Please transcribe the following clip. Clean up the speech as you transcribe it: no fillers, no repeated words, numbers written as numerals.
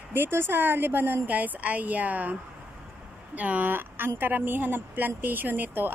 Dito sa Lebanon guys ay ang karamihan ng plantation nito.